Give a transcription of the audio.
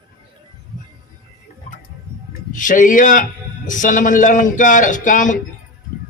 शय्या सन्मलंकार काम.